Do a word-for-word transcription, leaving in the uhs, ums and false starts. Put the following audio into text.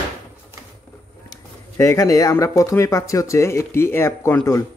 এখানে আমরা প্রথমে পাচ্ছি হচ্ছে একটি অ্যাপ কন্ট্রোল।